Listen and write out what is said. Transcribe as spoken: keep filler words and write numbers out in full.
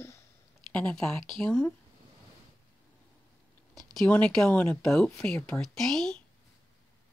And a vacuum? Do you want to go on a boat for your birthday?